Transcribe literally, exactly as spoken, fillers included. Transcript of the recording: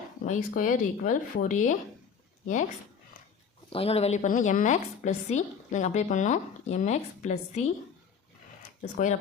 Y square equal four a x ஒய்னோட value பாருங்கள் MX plus C நீங்கள் apply பண்ணலாம் MX plus C square.